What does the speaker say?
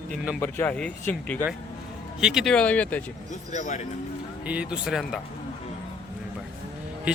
3 नंबरची आहे शिंगटी गाय. ही किती वेळा येताची? दुसऱ्या बारीला. ही दुसऱ्यांदा. बरं. ही.